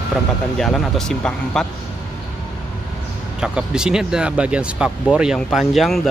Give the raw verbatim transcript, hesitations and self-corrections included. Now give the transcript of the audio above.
Perempatan jalan atau simpang empat. Cakep. Di sini ada bagian spakbor yang panjang.